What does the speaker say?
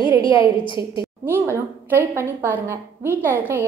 Ready ஆயிருச்சு. நீங்களும் try பண்ணி பாருங்கள். வீட்டில் இருக்கிற.